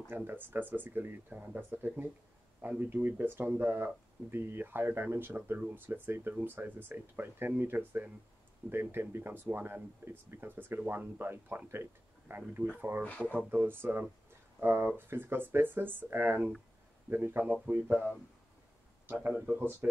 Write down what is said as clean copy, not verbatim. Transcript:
And that's basically it, and that's the technique. And we do it based on the higher dimension of the rooms. Let's say if the room size is 8 by 10 meters, then 10 becomes 1, and it becomes basically 1 by 0.8. And we do it for both of those physical spaces, and then we come up with a canonical host space.